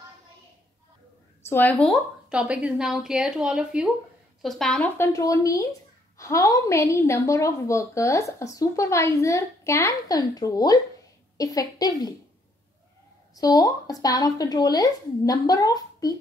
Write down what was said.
So I hope topic is now clear to all of you. So span of control means how many number of workers a supervisor can control effectively. So a span of control is number of people.